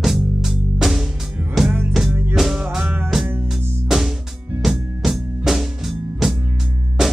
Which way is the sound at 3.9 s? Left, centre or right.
Centre.